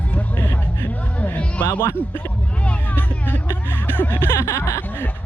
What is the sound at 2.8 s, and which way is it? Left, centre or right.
Music, left.